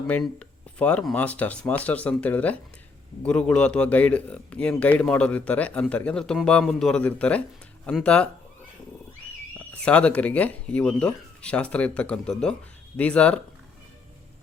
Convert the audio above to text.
Meant for masters. Masters ಅಂತ ಹೇಳಿದ್ರೆ ಗುರುಗಳು ಅಥವಾ ಗೈಡ್, ಏನು ಗೈಡ್ ಮಾಡೋರು ಇರ್ತಾರೆ ಅಂಥವ್ರಿಗೆ. ಅಂದರೆ ತುಂಬ ಮುಂದುವರೆದಿರ್ತಾರೆ ಅಂಥ ಸಾಧಕರಿಗೆ ಈ ಒಂದು ಶಾಸ್ತ್ರ ಇರ್ತಕ್ಕಂಥದ್ದು. These are.